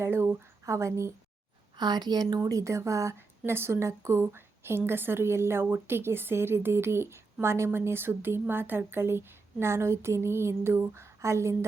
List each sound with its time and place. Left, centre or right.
0.0 s speech: right
0.6 s a woman's voice: right
2.4 s a woman's voice: right